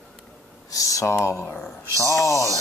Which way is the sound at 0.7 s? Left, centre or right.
Left.